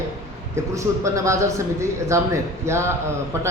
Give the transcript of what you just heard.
ते कृषी उत्पन्न बाजार समिती जामनेर या पटा.